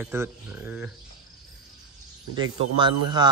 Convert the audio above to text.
ตืดเออ มีเด็กตกมันค่ะ